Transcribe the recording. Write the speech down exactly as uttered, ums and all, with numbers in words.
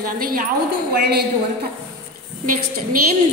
ಅಂದರೆ ಯಾವುದು ಒಳ್ಳೆಯದು ಅಂತ. Next, name.